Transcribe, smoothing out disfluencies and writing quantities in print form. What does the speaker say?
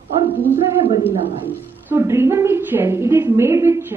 और दूसरा है vanilla vibes. So Driven Me Cherry, it is made with